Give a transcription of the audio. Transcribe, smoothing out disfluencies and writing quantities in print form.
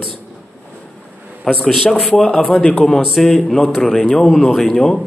Parce que chaque fois, avant de commencer notre réunion ou nos réunions,